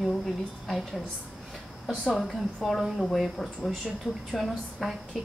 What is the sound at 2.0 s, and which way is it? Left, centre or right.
A woman's voice, centre.